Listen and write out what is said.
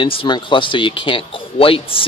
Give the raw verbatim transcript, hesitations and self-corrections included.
Instrument cluster you can't quite see.